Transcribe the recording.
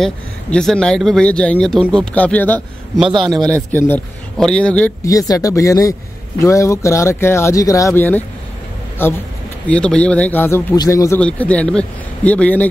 जिससे नाइट में भैया जाएंगे तो उनको काफ़ी ज़्यादा मज़ा आने वाला है इसके अंदर। और ये देखिए ये सेटअप भैया ने जो है वो करा रखा है, आज ही कराया भैया ने। अब ये तो भैया बताएं कहाँ से, वो पूछ लेंगे उनसे, कोई दिक्कत नहीं। एंड में ये भैया ने।